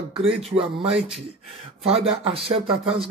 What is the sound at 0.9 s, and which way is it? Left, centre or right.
Speech, centre.